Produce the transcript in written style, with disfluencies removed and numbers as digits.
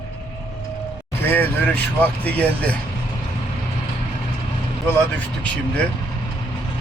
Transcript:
Köye dönüş vakti geldi. Yola düştük şimdi.